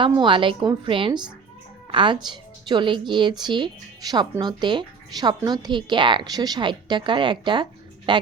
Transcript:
আসসালামু আলাইকুম ফ্রেন্ডস, আজ চলে গিয়েছি স্বপ্নতে। স্বপ্ন থেকে 160 টাকার একটা।